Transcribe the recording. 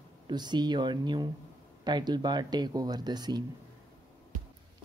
to see your new title bar take over the scene.